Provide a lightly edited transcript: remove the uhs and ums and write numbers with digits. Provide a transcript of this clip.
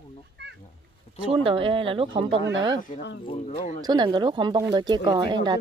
Xuống đời là lúc không bông nữa. Xuống đời cái lúc không bông nữa chỉ có em đã.